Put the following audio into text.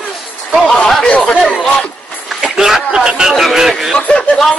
Toma.